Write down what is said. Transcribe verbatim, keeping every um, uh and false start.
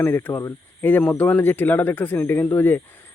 দেখতে পারবেন। এই যে মধ্যখানে যে টিলাটা দেখতেছেন, এটা কিন্তু ওই যে।